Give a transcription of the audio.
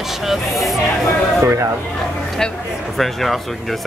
So we have. Totes. We're finishing it off so we can get a